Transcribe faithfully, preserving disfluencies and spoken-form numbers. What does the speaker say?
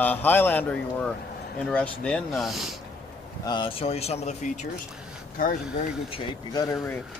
Uh, Highlander you were interested in. Uh, uh, show you some of the features. Car's in very good shape. You got every.